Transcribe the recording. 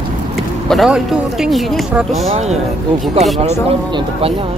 Padahal itu tingginya 100. Makanya. Oh bukan, kalau yang depannya.